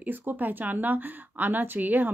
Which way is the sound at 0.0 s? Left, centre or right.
Right.